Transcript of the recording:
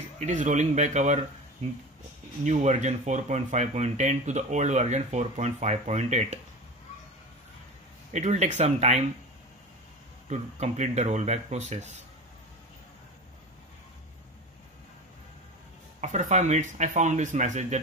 It is rolling back our new version 4.5.10 to the old version 4.5.8. It will take some time to complete the rollback process. After 5 minutes, I found this message that